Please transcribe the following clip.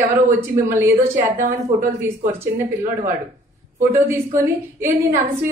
ఎవరో వచ్చి మిమ్మల్ని ఏదో చేద్దామని ఫోటోలు తీసుకోరు. చిన్న పిల్లోడు వాడు ఫోటో తీసుకొని ఏ నేను అనసూయ.